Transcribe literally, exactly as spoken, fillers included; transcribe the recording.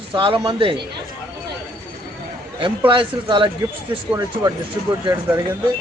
చాలామంది ఎంప్లాయీస్ చాలా గిఫ్ట్స్ తీసుకొని వచ్చి వాటి డిస్ట్రిబ్యూట్ చేయడం జరిగింది.